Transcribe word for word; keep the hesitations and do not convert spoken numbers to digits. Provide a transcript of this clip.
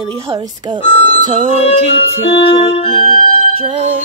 Horoscope told you to drape me, drape.